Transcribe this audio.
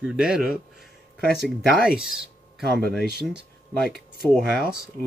Screwed that up. Classic dice combinations like Full House,